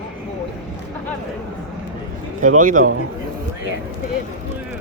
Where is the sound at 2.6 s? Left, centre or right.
Right.